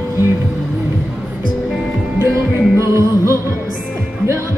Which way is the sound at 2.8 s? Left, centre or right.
Right.